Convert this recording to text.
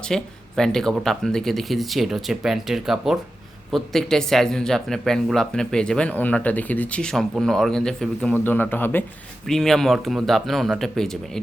আছে। প্যান্টের কাপড়টা আপনাদেরকে দেখিয়ে দিচ্ছি, এটা হচ্ছে প্যান্টের কাপড়। প্রত্যেকটাই সাইজ অনুযায়ী আপনার প্যান্টগুলো আপনারা পেয়ে যাবেন। ওড়নাটা দেখিয়ে দিচ্ছি, সম্পূর্ণ অর্গানজা ফেব্রিকের মধ্যে ওড়নাটা হবে, প্রিমিয়াম ওয়ার্কের মধ্যে আপনারা ওড়নাটা পেয়ে যাবেন।